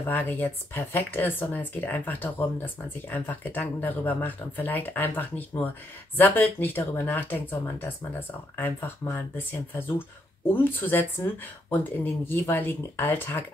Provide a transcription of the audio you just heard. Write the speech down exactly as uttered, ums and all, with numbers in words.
Waage jetzt perfekt ist, sondern es geht einfach darum, dass man sich einfach Gedanken darüber macht und vielleicht einfach nicht nur sabbelt, nicht darüber nachdenkt, sondern dass man das auch einfach mal ein bisschen versucht umzusetzen und in den jeweiligen Alltag.